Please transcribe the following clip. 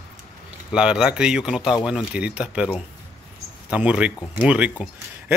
La verdad creí yo que no estaba bueno en tiritas, pero está muy rico, muy rico.